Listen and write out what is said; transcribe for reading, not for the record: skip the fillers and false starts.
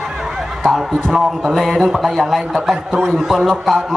កាលពីឆ្លងទលេនឹងប្តីអាឡែងទៅបេះត្រួយអំពិលនោះកើត។